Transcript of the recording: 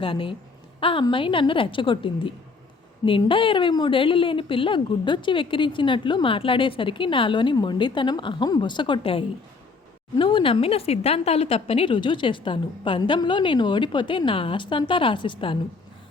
కానీ ఆ అమ్మాయి నన్ను రెచ్చగొట్టింది. నిండా 23 ఏళ్ళు లేని పిల్ల గుడ్డొచ్చి వెక్కిరించినట్లు మాట్లాడేసరికి నాలోని మొండితనం, అహం బుసకొట్టాయి. నువ్వు నమ్మిన సిద్ధాంతాలు తప్పని రుజువు చేస్తాను. పందెంలో నేను ఓడిపోతే నా ఆస్తంతా రాసిస్తాను.